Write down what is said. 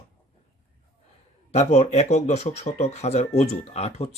তারপর একক, দশক, শতক, হাজার, অযুত, 8 হচ্ছে।